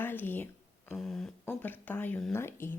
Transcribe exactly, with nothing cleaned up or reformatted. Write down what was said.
Далі обертаю на